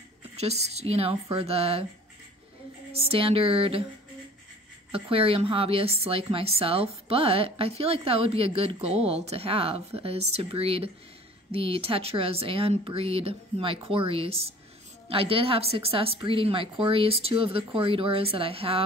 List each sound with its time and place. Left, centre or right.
0.4 s a woman's voice: right
2.9 s speech: centre
4.9 s a woman's voice: centre